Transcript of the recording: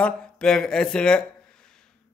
Per essere.